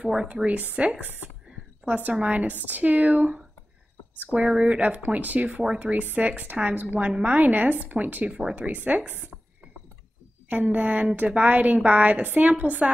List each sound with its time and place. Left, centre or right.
0.5 s a woman's voice: right
2.1 s speech: centre
2.4 s a woman's voice: right
4.6 s a woman's voice: right
7.0 s speech: right
7.3 s a woman's voice: right
8.3 s speech: centre
8.5 s a woman's voice: right
10.5 s a woman's voice: right